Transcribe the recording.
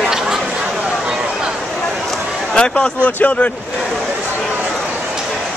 Now he follows the little children.